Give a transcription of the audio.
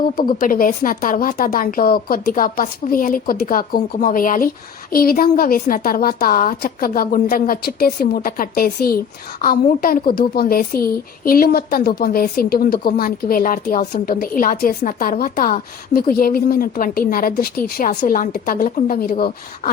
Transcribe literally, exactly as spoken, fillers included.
ఉప్పు గుప్పెడు వేసిన తర్వాత దాంట్లో కొద్దిగా పసుపు వేయాలి, కొద్దిగా కుంకుమ వేయాలి. ఈ విధంగా వేసిన తర్వాత చక్కగా గుండ్రంగా చుట్టేసి మూట కట్టేసి ఆ మూటకు ధూపం వేసి ఇల్లు మొత్తం ధూపం వేసి ఇంటి ముందు గుమ్మానికి వేలాడతీయాల్సి ఉంటుంది. ఇలా చేసిన తర్వాత మీకు ఏ విధమైనటువంటి నరదృష్టి, ఈర్ష్య, అసూయ లాంటి తగలకుండా మీరు.